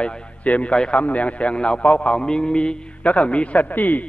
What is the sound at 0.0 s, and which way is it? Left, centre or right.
A man's voice, left.